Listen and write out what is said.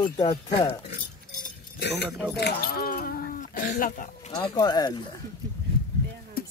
Tata. Songa kidogo. Ako ende.